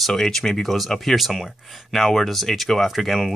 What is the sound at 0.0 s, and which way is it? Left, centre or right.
Speech, centre.